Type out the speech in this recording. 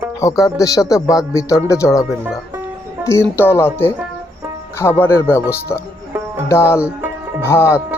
হকারদের সাথে বাকবিতণ্ডে জড়াবেন না। তিনতলাতে খাবারের ব্যবস্থা, ডাল, ভাত।